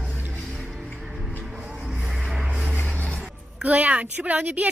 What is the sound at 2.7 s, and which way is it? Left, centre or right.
Music, left.